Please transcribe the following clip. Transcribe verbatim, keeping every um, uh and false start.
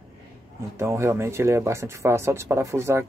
Então realmente ele é bastante fácil, só desparafusar.